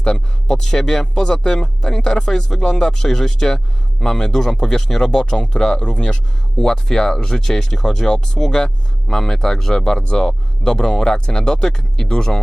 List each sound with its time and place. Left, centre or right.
0.0 s speech: left